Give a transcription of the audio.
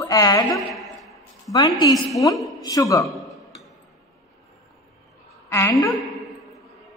Add 1 teaspoon sugar and